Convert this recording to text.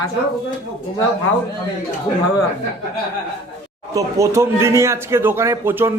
আসো, তোমরাও খাও, খুব ভালো লাগবে। তো প্রথম দিনই আজকে দোকানে প্রচণ্ড।